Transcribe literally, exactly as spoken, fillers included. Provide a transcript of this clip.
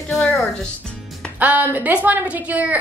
Or just? Um, this one in particular,